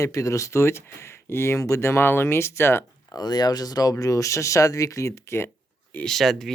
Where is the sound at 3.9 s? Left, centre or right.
Left.